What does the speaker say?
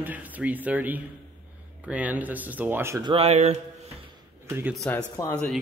330 grand. This is the washer dryer. Pretty good sized closet. You